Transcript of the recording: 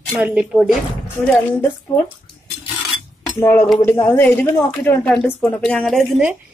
മല്ലിപ്പൊടി, ഒരു 2 സ്പൂൺ മുളക് പൊടി. അത് എരിവ് നോക്കിയിട്ട് വേണം 2 സ്പൂൺ. അപ്പൊ ഞങ്ങളുടെ ഇതിന്